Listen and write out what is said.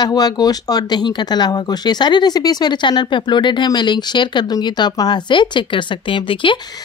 हुआ गोश्त और दही का तला हुआ गोश्त। ये सारी रेसिपीज़ मेरे चैनल पे अपलोडेड है, मैं लिंक शेयर कर दूंगी तो आप वहाँ से चेक कर सकते हैं। अब देखिए।